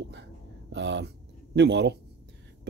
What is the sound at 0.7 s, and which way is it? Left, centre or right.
Speech, right.